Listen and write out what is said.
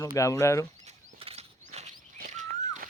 ગામડાનું.